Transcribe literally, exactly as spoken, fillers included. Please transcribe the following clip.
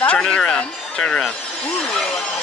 Turn it around. Turn it around. Ooh.